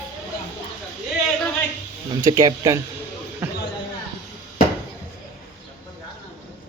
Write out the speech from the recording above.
आमचे कॅप्टन.